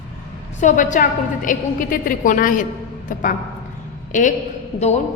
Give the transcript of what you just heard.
सोबतच्या आकृतीत एकूण किती त्रिकोण आहेत? तर पहा, 1, 2.